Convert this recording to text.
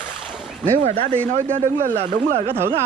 Nếu mà daddy nói nó đứng lên là đúng là có thưởng không?